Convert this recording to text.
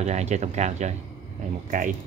Cho ai chơi tông cao chơi. Đây một cây.